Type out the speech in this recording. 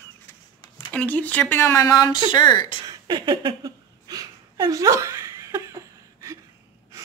And he keeps dripping on my mom's shirt. I feel.